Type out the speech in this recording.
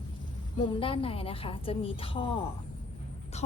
มุมด้านในนะคะ จะมีท่อ